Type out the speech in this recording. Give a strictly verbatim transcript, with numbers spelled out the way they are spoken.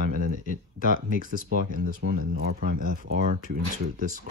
And then it, that makes this block and this one, and then R prime F R to insert this.